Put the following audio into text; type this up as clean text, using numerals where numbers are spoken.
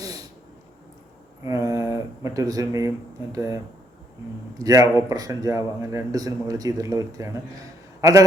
മറ്റൊരു സിനിമയും മറ്റേ ഓപ്പറേഷൻ ജാവ, അങ്ങനെ രണ്ട് സിനിമകൾ ചെയ്തിട്ടുള്ള വ്യക്തിയാണ്. അദ്ദേഹം.